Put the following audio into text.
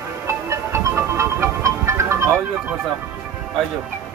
آؤ جی اکبر صاحب، آئی جاؤ۔